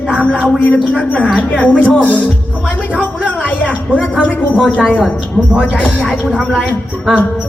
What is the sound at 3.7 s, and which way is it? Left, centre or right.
Speech, right.